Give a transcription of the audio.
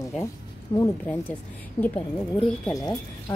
3 branches. இங்கே பாருங்கள், ஒரே கலர்.